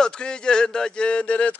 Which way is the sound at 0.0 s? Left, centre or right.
Centre.